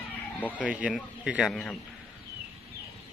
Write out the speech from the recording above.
บ่เคยเห็นคือกันครับ